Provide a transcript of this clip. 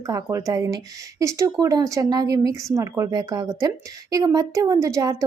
ಹಾಕ್ಕೊಳ್ತಾ ಇದ್ದೀನಿ. ಇಷ್ಟು ಕೂಡ ಚೆನ್ನಾಗಿ ಮಿಕ್ಸ್ ಮಾಡ್ಕೊಳ್ಬೇಕಾಗುತ್ತೆ. ಈಗ ಮತ್ತೆ ಒಂದು ಜಾರ್.